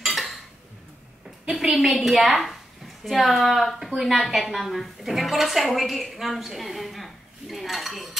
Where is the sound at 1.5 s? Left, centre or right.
Centre.